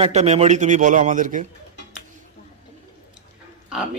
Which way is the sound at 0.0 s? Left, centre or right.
Right.